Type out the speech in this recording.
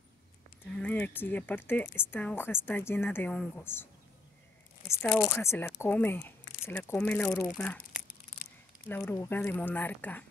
También hay aquí, aparte esta hoja está llena de hongos. Esta hoja se la come la oruga de monarca.